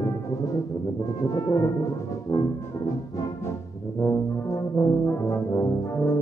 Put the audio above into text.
(no speech)